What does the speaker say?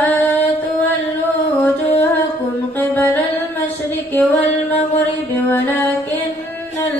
تولوا وجوهكم قبل المشرق والمغرب ولكن.